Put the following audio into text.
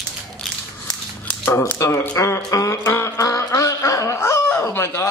Oh my god.